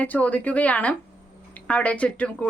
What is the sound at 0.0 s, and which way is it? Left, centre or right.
Speech, left.